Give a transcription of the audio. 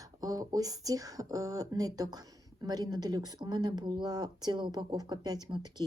Ось цих ниток Marino Deluxe у мене була ціла упаковка 5 мотків.